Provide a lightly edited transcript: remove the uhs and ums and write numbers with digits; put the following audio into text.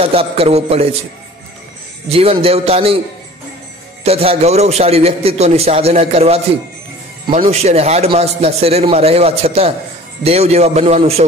પશ્ચાતાપ કરવો પડે છે. જીવન દેવતાની તથા ગૌરવશાળી વ્યક્તિત્વની સાધના કરવાથી મનુષ્યને હાડ માંસના શરીરમાં રહેવા છતાં દેવ જેવા બનવાનું.